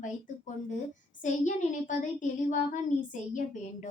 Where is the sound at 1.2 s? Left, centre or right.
Left.